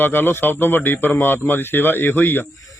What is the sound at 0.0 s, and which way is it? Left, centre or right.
A man's voice, left.